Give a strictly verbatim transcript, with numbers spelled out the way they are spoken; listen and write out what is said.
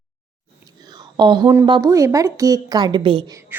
অহনবাবু এবার কেক কাটবে।